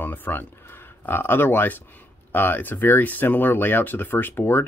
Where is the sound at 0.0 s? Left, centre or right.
Left.